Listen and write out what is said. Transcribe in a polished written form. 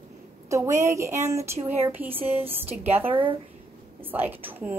The wig and the two hair pieces together is like